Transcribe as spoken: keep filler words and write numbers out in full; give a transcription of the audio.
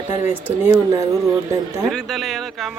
Water వేస్తూనే ఉన్నారు road అంతా.